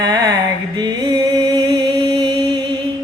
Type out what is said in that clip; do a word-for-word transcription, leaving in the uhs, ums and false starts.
একদিন।